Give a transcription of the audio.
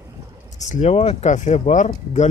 Слева кафе-бар.